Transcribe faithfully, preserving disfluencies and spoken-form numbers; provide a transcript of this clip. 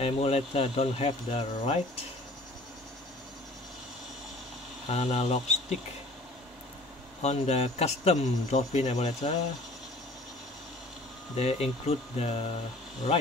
Emulator don't have the right analog stick. On the custom Dolphin emulator, they include the right.